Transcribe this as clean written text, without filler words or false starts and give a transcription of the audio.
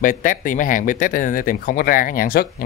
BTEC đi, mấy hàng BTEC tìm không có ra cái nhà sản xuất. Nhưng